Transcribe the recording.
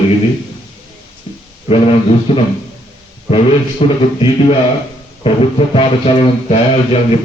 జరిగింది. ఇవాళ మనం చూస్తున్నాం, ప్రైవేట్ స్కూళ్ళకు ధీటుగా ప్రభుత్వ పాఠశాలను తయారు చేయాలని.